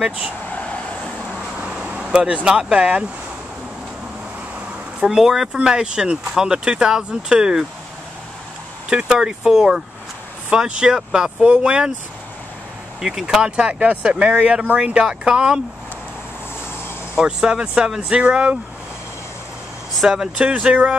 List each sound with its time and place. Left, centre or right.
0.5 s vehicle: left
1.6 s speech: centre
5.0 s speech: centre
8.9 s speech: centre
13.0 s speech: centre
17.2 s speech: centre
20.0 s speech: centre